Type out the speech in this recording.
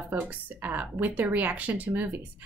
folks with their reaction to movies.